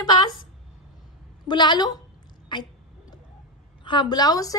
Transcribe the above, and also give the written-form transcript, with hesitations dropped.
पास बुला लो। हाँ बुलाओ उसे।